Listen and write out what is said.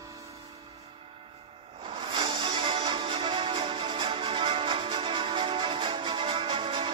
(no speech)